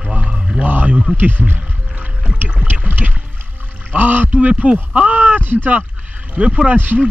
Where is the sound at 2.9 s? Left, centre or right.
Right.